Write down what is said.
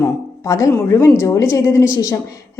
പകൽ മുഴുവൻ ജോലി ചെയ്തതിനു ശേഷം.